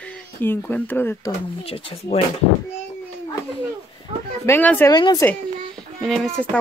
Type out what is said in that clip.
Y encuentro de todo, muchachas. Bueno. Vénganse, vénganse. Miren, esta está